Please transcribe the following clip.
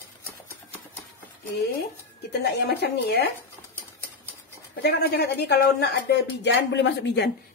Okey, kita nak yang macam ni ya. Macam Kak Noh cakap tadi, kalau nak ada bijan, boleh masuk bijan.